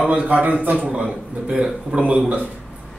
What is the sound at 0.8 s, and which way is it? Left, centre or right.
A man's voice, centre.